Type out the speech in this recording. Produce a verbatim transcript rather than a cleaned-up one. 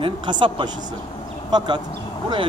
Kasapbaşısı. Fakat buraya